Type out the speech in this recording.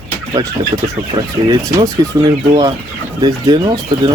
Бачите, петушок працює. Яйценоскість у них була десь 90.